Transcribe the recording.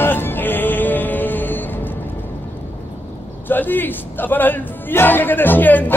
Ya lista para el viaje que desciende.